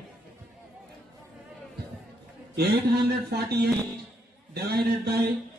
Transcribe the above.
848 divided by